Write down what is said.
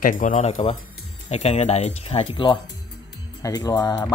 Kênh của nó này các bác. Đây kênh nó đẩy hai chiếc loa, hai chiếc loa.